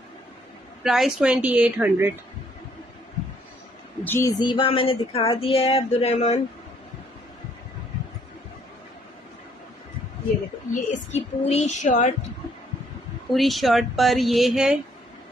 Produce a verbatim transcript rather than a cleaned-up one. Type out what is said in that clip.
Price twenty eight hundred. जी जीवा मैंने दिखा दिया है अब्दुल रहमान। ये देखो, ये इसकी पूरी शर्ट, पूरी शर्ट पर ये है।